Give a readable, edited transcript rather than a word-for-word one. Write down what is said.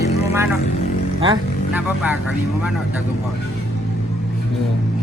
ประมาณเนาะ ฮะ น้ำประปาเขามีประมาณเนาะจากตรงก่อน เออ